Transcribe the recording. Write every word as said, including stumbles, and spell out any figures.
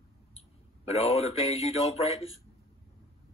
But all the things you don't practice,